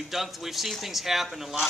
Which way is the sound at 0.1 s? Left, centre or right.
Centre.